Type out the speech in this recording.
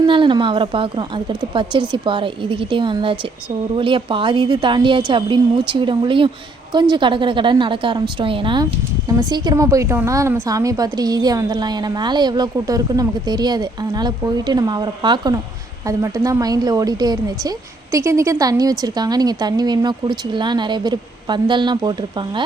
இருந்தாலும் நம்ம அவரை பார்க்குறோம். அதுக்கடுத்து பச்சரிசி பாறை இதுக்கிட்டே வந்தாச்சு. ஸோ ஒரு வழியாக பாதி இது தாண்டியாச்சு அப்படின்னு மூச்சு விடங்குள்ளேயும் கொஞ்சம் கட கட கடன்னு நடக்க ஆரம்பிச்சிட்டோம். ஏன்னா நம்ம சீக்கிரமாக போயிட்டோம்னா நம்ம சாமியை பார்த்துட்டு ஈஸியாக வந்துடலாம். ஏன்னா மேலே எவ்வளோ கூட்டம் இருக்குன்னு நமக்கு தெரியாது. அதனால் போயிட்டு நம்ம அவரை பார்க்கணும், அது மட்டும்தான் மைண்டில் ஓடிட்டே இருந்துச்சு. திக்கம் திக்கம் தண்ணி வச்சுருக்காங்க. நீங்கள் தண்ணி வேணும்னா குடிச்சிக்கலாம். நிறைய பேர் பந்தல்லாம் போட்டிருப்பாங்க.